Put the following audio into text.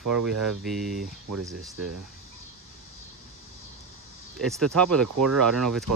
Far we have the, what is this? It's the top of the quarter. I don't know if it's called.